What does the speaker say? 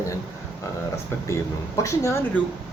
ഞാൻ റെസ്പെക്ട് ചെയ്യുന്നു. പക്ഷെ ഞാനൊരു